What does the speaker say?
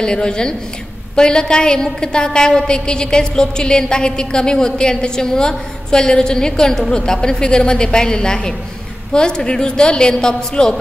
Erosion. पहिलं काय आहे, मुख्यतः काय होते की जी काही स्लोपची लेंथ आहे ती कमी होते आणि त्याच्यामुळं सॉइल इरोजन हे कंट्रोल होतं. आपण फिगरमध्ये पाहिलेलं आहे. First, reduce the length of slope.